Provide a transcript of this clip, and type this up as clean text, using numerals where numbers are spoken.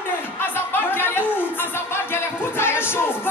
As a bad girl, you put on your shoes.